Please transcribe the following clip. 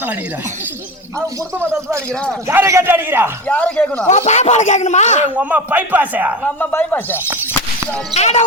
அடிக்கிறா? அவன் கொடுத்த மத்தால தான் அடிக்கிறேன். யாரை கேட்டு அடிக்கிறா? யாரை கேட்கணும்? உன் பாப்பால கேட்கணுமா? ஏய், உங்க அம்மா பைபாஸ். நம்ம பைபாஸ். அட.